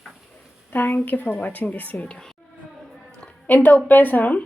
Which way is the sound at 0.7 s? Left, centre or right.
Left.